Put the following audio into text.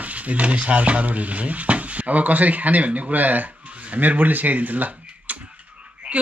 यति चाहिँ साह्रो साह्रो रहेछ है। अब कसरी खाने भन्ने कुरा मेरो बुढीले सिकाइदिन्छ ल।